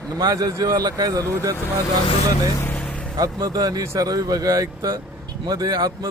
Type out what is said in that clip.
माझ्या जीवाला काय झालं, उद्याचं माझं आंदोलन आहे. आत्मदहन इशारा विभाग आयुक्त मध्ये.